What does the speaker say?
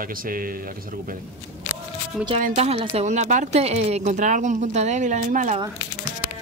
A que se recupere. Mucha ventaja en la segunda parte, ¿encontrar algún punto débil en el Málaga?